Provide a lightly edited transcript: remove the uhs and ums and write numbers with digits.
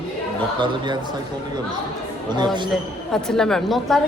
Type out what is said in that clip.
Notlarda bir yerde sanki onu görmüştüm. Onu Olabilir. yapıştırdım. Hatırlamıyorum. Notlarda.